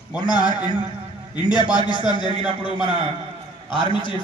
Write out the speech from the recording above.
మొన్న ఇండియా పాకిస్తాన్ జరిగినప్పుడు మన ఆర్మీ చీఫ్.